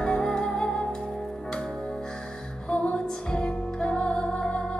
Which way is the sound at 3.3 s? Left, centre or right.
Left.